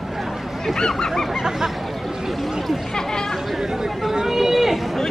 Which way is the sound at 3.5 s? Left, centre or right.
Centre.